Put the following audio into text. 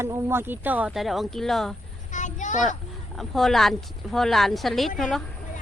Rumah kita tak ada orang kila. พอหลานสลิดพอแล้ว.